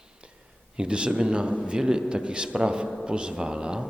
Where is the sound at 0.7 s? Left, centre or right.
Centre.